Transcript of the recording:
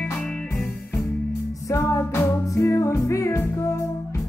So I built you a vehicle.